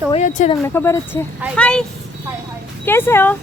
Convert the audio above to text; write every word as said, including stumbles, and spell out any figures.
તો હોય જ છે, તમને ખબર જ છે. હાય, કેસે હો?